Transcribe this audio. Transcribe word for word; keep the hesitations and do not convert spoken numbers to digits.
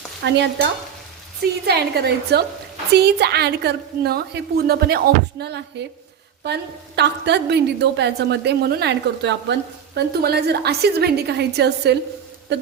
आणि आता चीज ॲड करायचं. चीज ॲड करणं हे पूर्णपणे ऑप्शनल आहे, पण टाकतात भेंडी दो प्याजामध्ये म्हणून ॲड करतोय आपण. पण तुम्हाला जर अशीच भेंडी खायची असेल तर.